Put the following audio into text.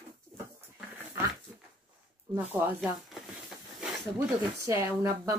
Ah, una cosa, ho saputo che c'è una bambina.